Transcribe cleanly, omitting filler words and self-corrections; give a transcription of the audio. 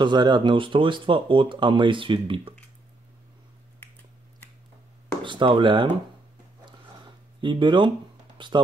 Зарядное устройство от Amazfit Bip. Вставляем и берем,